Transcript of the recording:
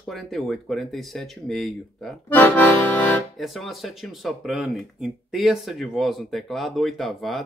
48, 47,5, tá? Essa é uma sétima soprano em terça de voz no teclado, oitavada.